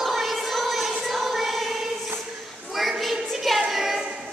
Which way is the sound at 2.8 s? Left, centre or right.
Centre.